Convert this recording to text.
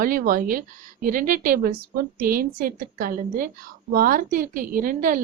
Olive oil 2 table spoon தேன் சேர்த்து கலந்து வாரத்திற்கு 2.